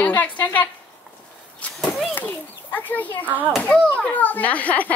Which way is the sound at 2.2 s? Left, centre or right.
Left.